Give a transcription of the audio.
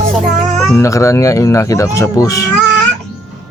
Sarili po. Yung nakaraan nga, yung nakita ko sa post.